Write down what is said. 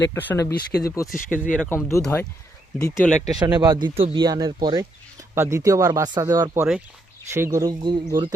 ল্যাকটেশনে 20 KG 25 KG এরকম দুধ হয়। দ্বিতীয় ল্যাকটেশনে বা দ্বিতীয় বিয়ানের পরে বা দ্বিতীয়বার বাচ্চা দেওয়ার পরে সেই গরুতে।